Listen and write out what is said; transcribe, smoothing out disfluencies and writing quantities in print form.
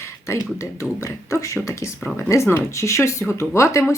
Та й буде добре. Так що такі справи. Не знаю, чи щось готуватиму.